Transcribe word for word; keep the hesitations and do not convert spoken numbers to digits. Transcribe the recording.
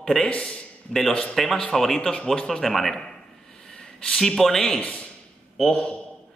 Tres de los temas favoritos vuestros de Manero. Si ponéis, ojo,